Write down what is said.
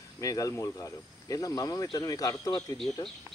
මේ ගල් මෝල්කාරයෝ. එහෙනම් මම මෙතන මේක අර්ථවත් විදිහට.